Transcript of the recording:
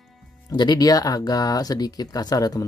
Jadi dia agak sedikit kasar ya teman.